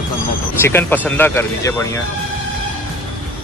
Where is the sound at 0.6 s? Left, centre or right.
Centre.